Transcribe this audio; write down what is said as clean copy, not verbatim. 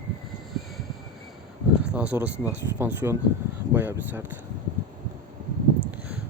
Daha sonrasında süspansiyon bayağı bir sert.